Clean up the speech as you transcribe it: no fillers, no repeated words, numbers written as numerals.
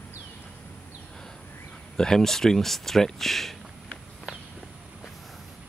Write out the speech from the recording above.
The hamstring stretch.